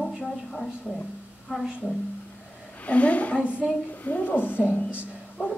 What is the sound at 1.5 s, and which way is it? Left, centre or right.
Speech, centre.